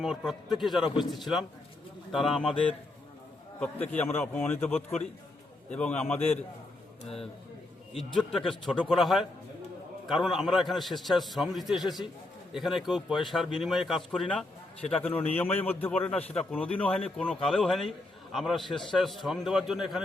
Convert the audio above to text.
প্রত্যেকে যারা উপস্থিত ছিলাম, তারা আমাদের প্রত্যেকেই আমরা অপমানিত বোধ করি এবং আমাদের ইজ্জতটাকে ছোট করা হয়। কারণ আমরা এখানে স্বেচ্ছায় শ্রম দিতে এসেছি, এখানে কেউ পয়সার বিনিময়ে কাজ করি না, সেটা কোনো নিয়মের মধ্যে পড়ে না, সেটা কোনোদিনও হয়নি, কোনো কালেও হয়নি। আমরা স্বেচ্ছায় শ্রম দেওয়ার জন্য এখানে।